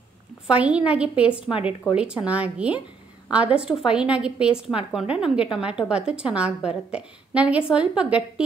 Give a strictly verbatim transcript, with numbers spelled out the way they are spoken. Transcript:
ಫೈನಾಗಿ paste ಮಾಡಿಟ್ಕೊಳ್ಳಿ ಚೆನ್ನಾಗಿ. ಆದಷ್ಟು ಫೈನಾಗಿ paste ಮಾಡಿಕೊಂಡ್ರೆ ನಮಗೆ ಟೊಮ್ಯಾಟೊ ಬಾತು ಚೆನ್ನಾಗಿ ಬರುತ್ತೆ. ನನಗೆ ಸ್ವಲ್ಪ ಗಟ್ಟಿ.